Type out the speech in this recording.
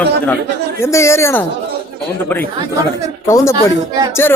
எந்த ஏரியாண்ணா? கவுந்தப்பாடி. சரி.